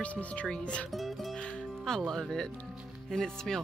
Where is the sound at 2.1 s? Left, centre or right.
Centre.